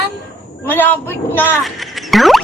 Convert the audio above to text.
Malapit na.